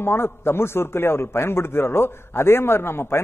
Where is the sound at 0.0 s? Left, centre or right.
Left.